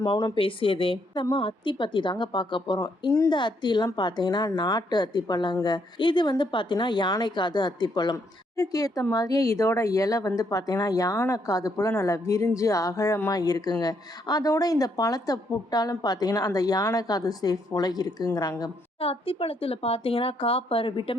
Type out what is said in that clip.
மௌனம் பேசியதே. நம்ம அத்தி பற்றி தாங்க பார்க்க போகிறோம். இந்த அத்தியெல்லாம் பார்த்தீங்கன்னா நாட்டு அத்திப்பழங்க. இது வந்து பார்த்தீங்கன்னா யானைக்காது அத்திப்பழம். இதுக்கு ஏற்ற மாதிரியே இதோட இலை வந்து பார்த்தீங்கன்னா யானை காது போல் நல்லா விரிஞ்சு அகலமாக இருக்குங்க. அதோட இந்த பழத்தை புட்டாலும் பார்த்தீங்கன்னா அந்த யானை காது சேஃப் போல் இருக்குங்கிறாங்க. அத்திப்பழத்தில் பார்த்தீங்கன்னா காப்பர், விட்டமின்.